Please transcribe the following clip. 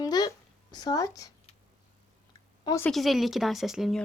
Şimdi saat 18.52'den sesleniyorum.